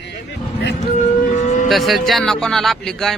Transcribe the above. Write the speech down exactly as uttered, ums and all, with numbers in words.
तसेच ज्यांना कोणाला आपली गाय.